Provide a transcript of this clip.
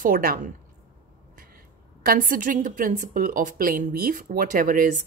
4 down. Considering the principle of plain weave, whatever is